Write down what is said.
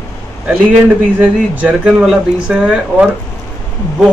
Elegant piece है जी, zircon वाला piece है और।